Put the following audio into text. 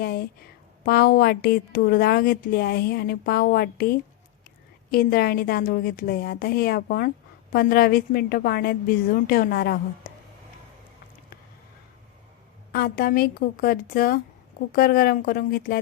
आहे. पाव वाटी तूर डाळ घेतली आहे आणि पाव वाटी इंद्रायणी तांदूळ घेतलं आहे. आता हे आपण 15-20 मिनटं पाण्यात भिजवून ठेवणार आहोत. आता मी कुकर गरम करून घेतला.